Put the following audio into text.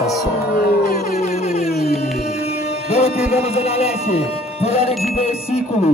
Vamos que vamos, Zona Leste, pulando de versículo.